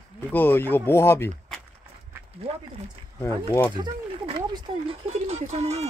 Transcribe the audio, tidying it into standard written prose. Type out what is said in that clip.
이거 모하비. 모하비도 괜찮아. 네, 모하비. 사장님 이거 모하비 스타일 이렇게 해드리면 되잖아.